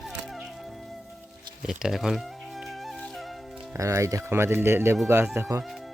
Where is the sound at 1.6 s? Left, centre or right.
Centre.